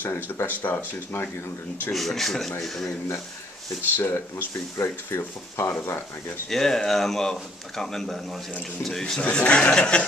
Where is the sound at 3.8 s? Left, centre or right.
Left.